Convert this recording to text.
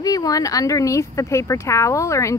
Maybe one underneath the paper towel or in